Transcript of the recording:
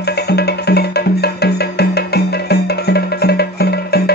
(no speech)